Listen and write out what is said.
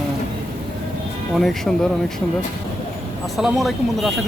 অনেক সুন্দর, অনেক সুন্দর। আসসালামু আলাইকুম বন্ধুরা, আশা করি।